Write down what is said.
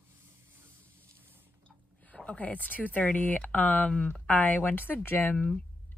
Okay, it's 2:30. I went to the gym.